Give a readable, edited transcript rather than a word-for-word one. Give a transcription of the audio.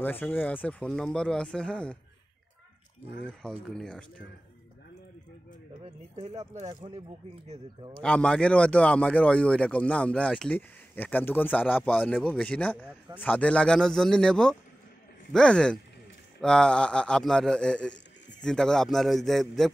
ভাইয়ের সঙ্গে আছে, ফোন নাম্বারও আছে। হ্যাঁ, ফলগুনি আসতে হবে। তবে নিতে হলে আপনার এখনই বুকিং দিয়ে দিতে হবে। আমাদের হয়তো আমাদের ওই রকম না, আমরা আসলি একখান দুখান চারা পাওয়া নেবো, বেশি না, ছাদে লাগানোর জন্য নেব, বুঝেছেন? আপনার চিন্তা করে আপনার ওই যে।